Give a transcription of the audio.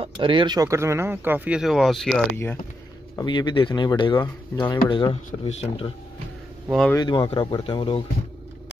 Rear shocker में ना काफ़ी ऐसे आवाज़ सी आ रही है, अब ये भी देखना ही पड़ेगा, जाना ही पड़ेगा सर्विस सेंटर, वहाँ पे भी दिमाग ख़राब करते हैं वो लोग।